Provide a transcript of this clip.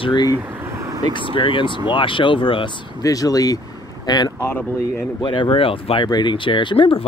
Experience wash over us visually and audibly and whatever else. Vibrating chairs. Remember